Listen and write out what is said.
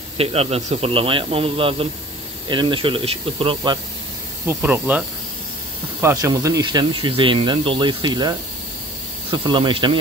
Tekrardan sıfırlama yapmamız lazım. Elimde şöyle ışıklı prob var. Bu probla parçamızın işlenmiş yüzeyinden dolayısıyla sıfırlama işlemi.